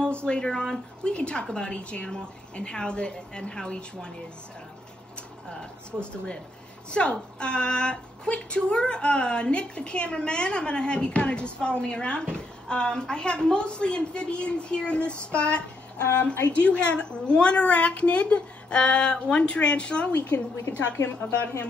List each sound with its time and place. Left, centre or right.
0.0 s speech: left
1.0 s a woman's voice: left
5.5 s a woman's voice: left
16.6 s a woman's voice: left
20.1 s a woman's voice: left